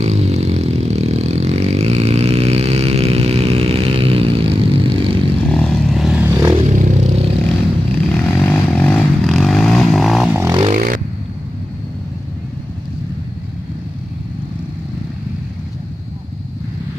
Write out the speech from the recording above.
(no speech)